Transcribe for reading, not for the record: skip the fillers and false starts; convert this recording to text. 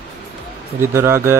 फिर इधर आ गया।